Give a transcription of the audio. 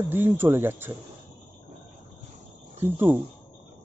দিন চলে যাচ্ছে, কিন্তু।